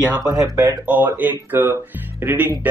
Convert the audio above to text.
यहाँ पर है बेड और एक रीडिंग।